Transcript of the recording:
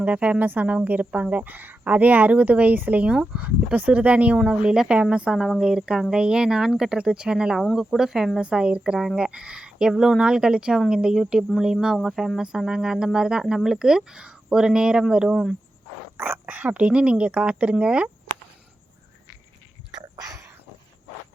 Famous ஆனவங்க இருப்பாங்க. அதே 60 வயசுலேயும் இப்போ சிறுதானிய உணவுல ஃபேமஸ் ஆனவங்க இருக்காங்க. ஏன் நான் கட்டுறது சேனல் அவங்க கூட ஃபேமஸ் ஆகிருக்கிறாங்க. எவ்வளோ நாள் கழித்து அவங்க இந்த யூடியூப் மூலிமா அவங்க ஃபேமஸ் ஆனாங்க. அந்த மாதிரி தான் நம்மளுக்கு ஒரு நேரம் வரும் அப்படின்னு நீங்கள் காத்துருங்க.